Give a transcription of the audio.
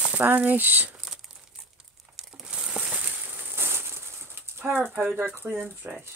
Vanish Power Powder Clean and Fresh.